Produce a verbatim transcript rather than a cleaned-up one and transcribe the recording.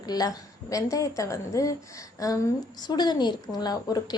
இல்லை, வெந்தயத்தை வந்து சுடுதண்ணி இருக்குங்களா, ஒரு.